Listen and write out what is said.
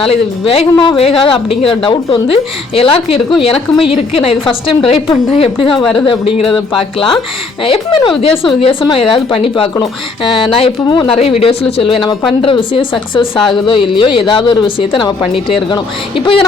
இது வேகமாக வேகாது அப்படிங்கிற டவுட் வந்து எல்லாருக்கும் இருக்கும், எனக்குமே இருக்குது. நான் இது first time try பண்ணுறேன், எப்படி தான் வருது அப்படிங்கிறத பார்க்கலாம். எப்பவுமே நம்ம வித்தியாசம் வித்தியாசமாக ஏதாவது பண்ணி பார்க்கணும். நான் எப்பவும் நிறைய வீடியோஸில் சொல்லுவேன், நம்ம பண்ணுற விஷயம் சக்ஸஸ் ஆகுதோ இல்லையோ ஏதாவது ஒரு விஷயத்தை நம்ம பண்ணிகிட்டே இருக்கணும். இப்போ இதை